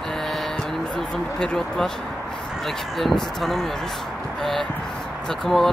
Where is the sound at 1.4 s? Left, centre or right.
Centre.